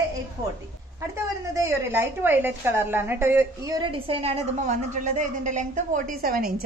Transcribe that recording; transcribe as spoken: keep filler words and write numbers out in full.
Eight forty. അടുത്ത വരുന്നത് ഈ ഒരു ലൈറ്റ് വയലറ്റ് കളറിലാണ് കേട്ടോ. ഈ ഒരു ഡിസൈനാണ് ഇതുമ്പോൾ വന്നിട്ടുള്ളത്. ഇതിന്റെ length forty seven inch.